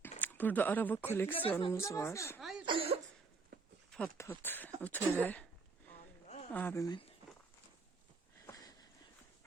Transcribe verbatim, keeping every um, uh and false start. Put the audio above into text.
Burada araba koleksiyonumuz var. Pat pat U T V abimin.